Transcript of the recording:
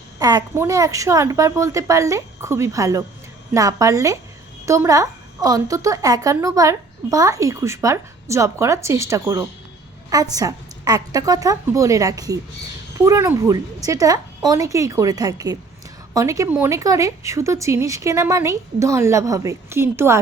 এক মনে 108 বার বলতে পারলে খুবই ভালো, না পারলে তোমরা অন্তত 51 বার বা 21 বার জপ করার চেষ্টা করো। আচ্ছা, একটা কথা বলে রাখি, পুরনো ভুল যেটা অনেকেই করে থাকে। অনেকে মনে করে শুধু জিনিস কেনা মানেই ধন লাভ হবে, কিন্তু।